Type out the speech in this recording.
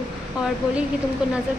और बोली कि तुमको नज़र।